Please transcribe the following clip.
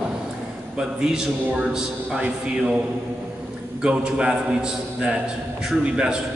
But these awards, I feel, go to athletes that truly best